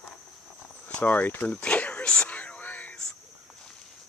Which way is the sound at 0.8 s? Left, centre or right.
Left.